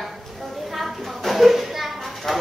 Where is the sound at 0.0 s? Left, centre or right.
Centre.